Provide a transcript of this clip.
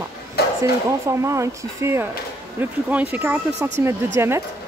C'est le grand format, hein, qui fait le plus grand, il fait 49 cm de diamètre.